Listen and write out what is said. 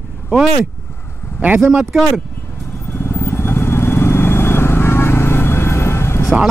ओए ऐसे मत कर। साला।